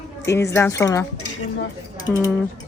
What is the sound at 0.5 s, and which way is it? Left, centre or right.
Speech, centre.